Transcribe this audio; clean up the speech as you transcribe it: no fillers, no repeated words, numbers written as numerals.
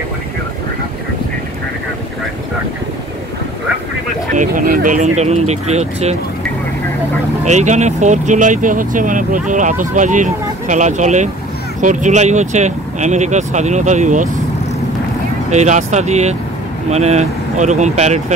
এখানে বেলুন টেলুন বিক্রি হচ্ছে। এইখানে 4 জুলাইতে হচ্ছে মানে প্রচুর আতশবাজির খেলা চলে। 4 জুলাই হচ্ছে আমেরিকার স্বাধীনতা দিবস। এই রাস্তা দিয়ে মানে ওরকম প্যারেড।